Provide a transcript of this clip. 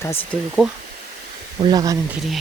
다시 들고 올라가는 길이에요.